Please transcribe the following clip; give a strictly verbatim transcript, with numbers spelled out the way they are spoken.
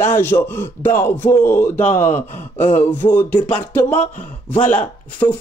Dans vos, dans, euh, vos départements. Voilà, faut.